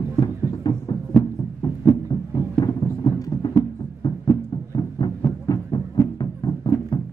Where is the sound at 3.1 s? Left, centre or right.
Left.